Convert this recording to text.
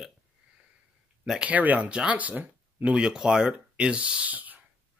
Now, Kerryon Johnson, newly acquired, is...